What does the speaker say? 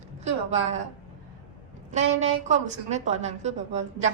คือแบบว่า ในความรู้สึกในตอนนั้นคือแบบว่าอยาก